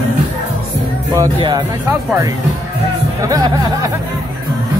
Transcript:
Fuck yeah, nice house party.